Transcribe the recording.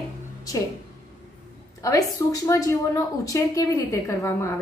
છે. હવે સૂક્ષ્મજીવોનો ઉછેર કેવી રીતે કરવામાં આવે?